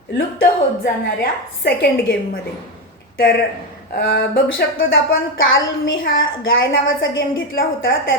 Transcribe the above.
लुप्त होत जाणाऱ्या सेकंड गेममध्ये. तर बघू शकतो आपण, काल मी हा गाय नावाचा गेम घेतला होता. त्या.